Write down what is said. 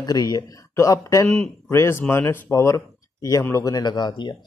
रही है। तो अब 10 raise minus power ये हम लोगों ने लगा दिया।